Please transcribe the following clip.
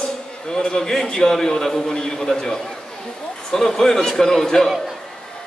なかなか元気があるようだ、ここにいる子たちは。その声の力をじゃあ。